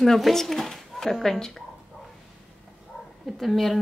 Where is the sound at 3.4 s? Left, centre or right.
Centre.